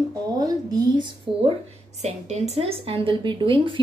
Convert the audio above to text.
All these four sentences and we'll be doing few.